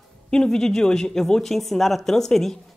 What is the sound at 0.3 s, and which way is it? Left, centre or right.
Speech, centre.